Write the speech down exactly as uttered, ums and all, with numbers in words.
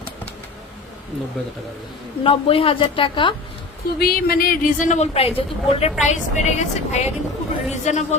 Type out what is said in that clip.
নব্বই হাজার টাকা আসবে। নব্বই হাজার টাকা। খুবই মানে রিজনেবল প্রাইস, যেহেতু গোল্ডের প্রাইস বেড়ে গেছে, ভাইয়া কিন্তু খুব রিজনেবল।